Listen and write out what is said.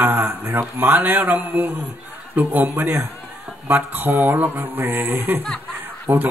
นะครับมาแล้วรำวงลูกอมปะเนี่ย บัตรคอหรอกแหม โอ้